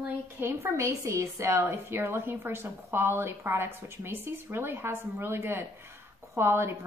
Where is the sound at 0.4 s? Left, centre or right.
Right.